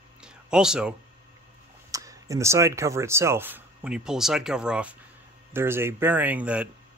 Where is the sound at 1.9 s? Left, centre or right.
Centre.